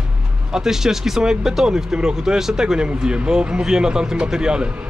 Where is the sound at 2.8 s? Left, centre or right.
Right.